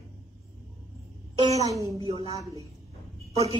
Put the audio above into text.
Era inviolable. Porque